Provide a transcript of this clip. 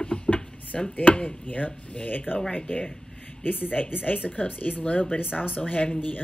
Something, yep, there it go right there. This Ace of Cups is love, but it's also having the